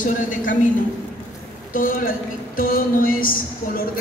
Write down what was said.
Horas de camino. Todo no es color de